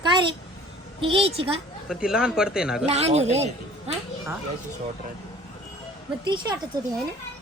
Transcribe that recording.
काय रे, ही घ्यायची का? पण ती लहान पडते ना ग. लहान आहे रे. हा? हा? शॉर्ट राहते. मग ती शॉर्टच होती आहे ना.